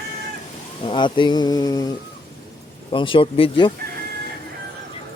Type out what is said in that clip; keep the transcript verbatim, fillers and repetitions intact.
Ang ating pang short video.